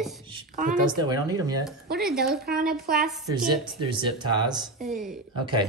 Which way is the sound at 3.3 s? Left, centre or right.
Centre.